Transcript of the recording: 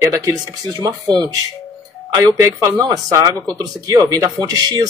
É daqueles que precisam de uma fonte. Aí eu pego e falo, não, essa água que eu trouxe aqui, ó, vem da fonte X.